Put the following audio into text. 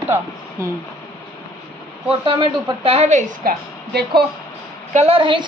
कोटा में दुपट्टा है वे इसका, देखो कलर है।